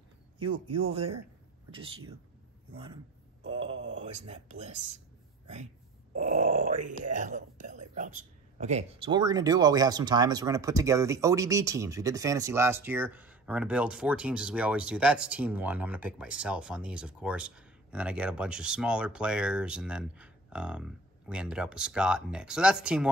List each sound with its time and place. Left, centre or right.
0.7 s speech: centre
2.7 s speech: centre
3.4 s mantra: centre
3.8 s speech: centre
6.1 s speech: right; by 23.0 s centre